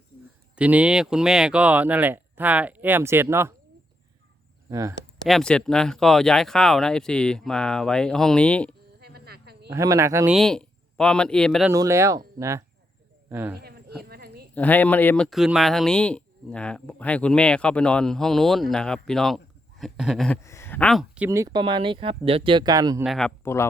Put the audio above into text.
ทีนี้คุณแม่ก็นั่นแหละ ถ้าแอมเสร็จเนาะ แอมเสร็จนะ ก็ย้ายข้าวนะ FC มาไว้ห้องนี้ ให้มันหนักทางนี้ ให้มันหนักทางนี้ เพราะมันเอ็นไปด้านนู้นแล้วนะ ให้มันเอ็นมาทางนี้ ให้มันเอ็นมาคืนมาทางนี้นะฮะให้คุณแม่เข้าไปนอนห้องนู้นนะครับ พี่น้อง เอาคลิปนี้ประมาณนี้ครับ เดี๋ยวเจอกันนะครับ พวกเรา